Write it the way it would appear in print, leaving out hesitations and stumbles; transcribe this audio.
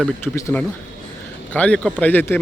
మీకు చూపిస్తున్నాను. కార్ యొక్క ప్రైస్ అయితే.